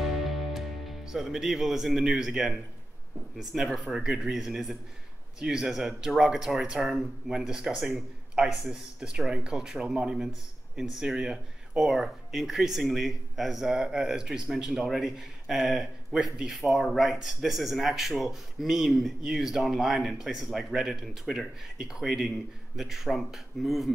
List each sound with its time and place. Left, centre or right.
0.2 s music: centre
3.3 s speech: centre